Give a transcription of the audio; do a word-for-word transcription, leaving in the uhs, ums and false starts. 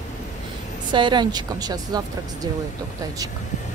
С айранчиком сейчас завтрак сделает Октайчик.